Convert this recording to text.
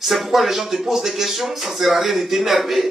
C'est pourquoi les gens te posent des questions, ça ne sert à rien de t'énerver.